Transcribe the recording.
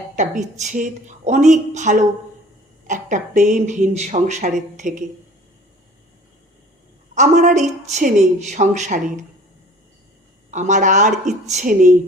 একটা বিচ্ছেদ অনেক ভালো একটা প্রেমহীন সংসারের থেকে। আমার আর ইচ্ছে নেই সংসারের, আমার আর ইচ্ছে নেই।